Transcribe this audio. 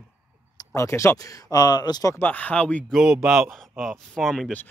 Okay, so let's talk about how we go about farming this.